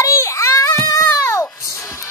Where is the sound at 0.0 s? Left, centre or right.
Left.